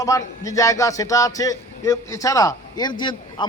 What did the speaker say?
যে জায়গা সেটা আছে। এছাড়া এর যে